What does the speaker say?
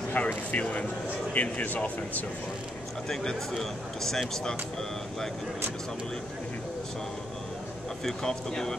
How are you feeling in his offense so far? I think that's the same stuff like in the summer league. So I feel comfortable.